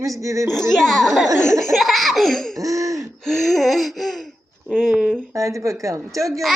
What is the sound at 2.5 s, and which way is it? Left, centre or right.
Speech, right.